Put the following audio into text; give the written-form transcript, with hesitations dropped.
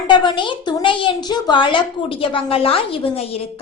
ஆண்டவனே துணை என்று வாழக்கூடியவங்களா இவங்க.